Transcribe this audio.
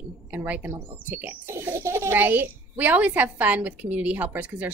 And write them a little ticket, right? We always have fun with community helpers because they're